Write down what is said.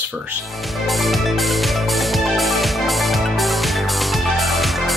First.